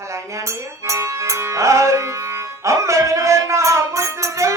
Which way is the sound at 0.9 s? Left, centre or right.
Right.